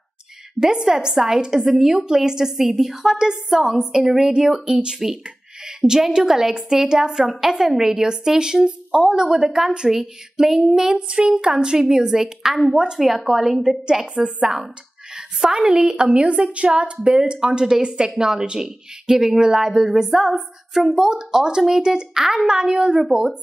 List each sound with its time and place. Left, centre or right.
0.6 s a woman's voice: right
5.2 s a sound: right
6.0 s a woman's voice: centre
9.9 s a woman's voice: centre
11.0 s a woman's voice: right
12.0 s a woman's voice: centre
13.0 s speech: centre
14.0 s a woman's voice: right
15.1 s a woman's voice: centre